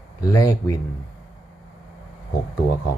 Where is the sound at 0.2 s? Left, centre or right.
Centre.